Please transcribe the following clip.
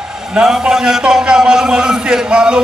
Nampaknya Toka malu-malu sikit, maklum.